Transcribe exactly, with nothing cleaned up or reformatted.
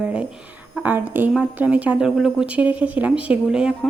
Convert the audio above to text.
বেড়ায়। আর এইমাত্র আমি চাদরগুলো গুছিয়ে রেখেছিলাম, সেগুলোই এখন।